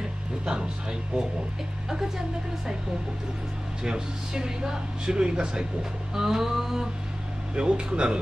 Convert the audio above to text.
ヌタの最高峰。え、赤ちゃんだから最高峰ってことですか？違います。種類が。種類が最高峰。あで、大きくなる。